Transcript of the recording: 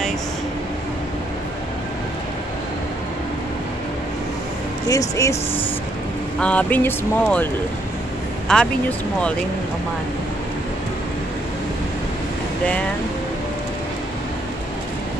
Guys. This is Avenues Mall. Avenues Mall in Oman. And then